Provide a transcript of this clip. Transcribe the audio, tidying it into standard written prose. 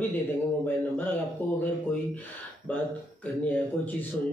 भी दे देंगे mobile number. अगर आपको कोई बात करनी है, कोई चीज़ समझ।